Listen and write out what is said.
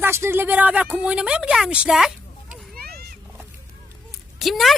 Arkadaşlarıyla beraber kum oynamaya mı gelmişler? Kimler?